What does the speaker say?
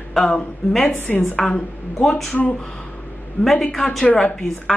medicines and go through medical therapies.